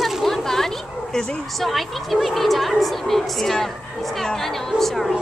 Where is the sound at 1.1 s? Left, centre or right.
Centre.